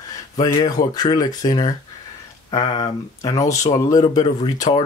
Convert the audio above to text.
Vallejo acrylic thinner, and also a little bit of